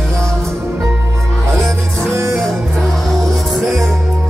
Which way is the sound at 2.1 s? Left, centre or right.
Right.